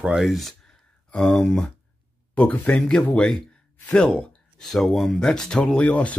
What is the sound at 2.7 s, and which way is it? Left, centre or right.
Speech, centre.